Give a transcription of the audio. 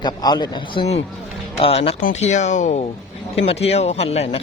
กับ outlet นะซึ่ง นักท่องเที่ยวที่มาเที่ยวฮอลแลนด์นะ